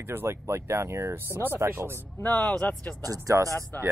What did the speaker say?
There's like down here some Not speckles. Officially. No, that's just dust. Just dust. That's dust.